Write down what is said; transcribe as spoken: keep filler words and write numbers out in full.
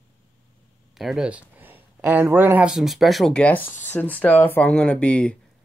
There it is. And we're gonna have some special guests and stuff. I'm gonna be.